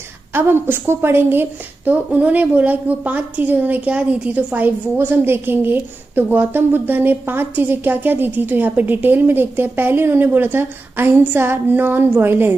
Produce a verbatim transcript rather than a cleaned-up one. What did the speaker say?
अब हम उसको पढ़ेंगे। तो उन्होंने बोला कि वो पांच चीज़ें उन्होंने क्या दी थी, तो फाइव वोज हम देखेंगे। तो गौतम बुद्धा ने पांच चीज़ें क्या क्या दी थी, तो यहाँ पे डिटेल में देखते हैं। पहले उन्होंने बोला था अहिंसा, नॉन वायलेंस।